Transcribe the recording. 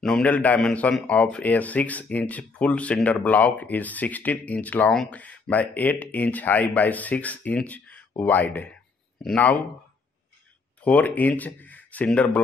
Nominal dimension of a 6-inch full cinder block is 16 inch long by 8 inch high by 6 inch wide. Now 4-inch cinder